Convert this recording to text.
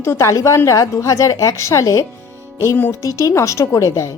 কিন্তু তালিবানরা 2001 সালে এই মূর্তিটি নষ্ট করে দেয়।